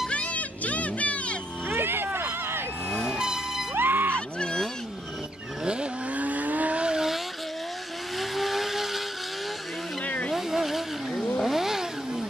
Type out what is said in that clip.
Jesus! Jesus!